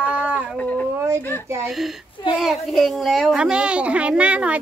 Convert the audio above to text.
โอ้ย ดีใจ แหกเฮงแล้ว เอาแม่หันหน้าหน่อย